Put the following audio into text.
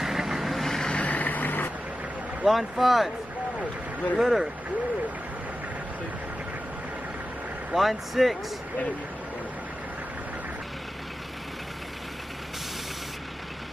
Line 5, litter. Line 6. Enemy.